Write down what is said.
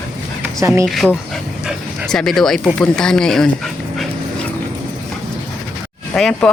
Sa Miko. Sabi daw ay pupuntahan ngayon. Ayan po.